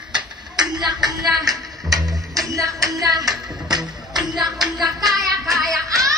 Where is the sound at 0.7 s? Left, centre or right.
Right.